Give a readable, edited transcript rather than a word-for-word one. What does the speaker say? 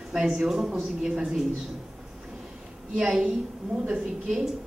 Mas eu não conseguia fazer isso. E aí, muda fiquei.